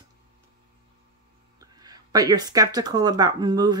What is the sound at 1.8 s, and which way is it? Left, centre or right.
Speech, centre.